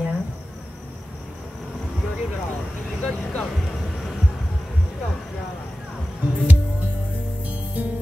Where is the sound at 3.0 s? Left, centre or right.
Centre.